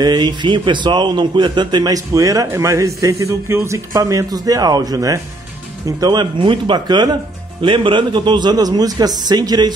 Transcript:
Enfim, o pessoal não cuida tanto, tem mais poeira, é mais resistente do que os equipamentos de áudio, né? Então é muito bacana. Lembrando que eu estou usando as músicas sem direitos.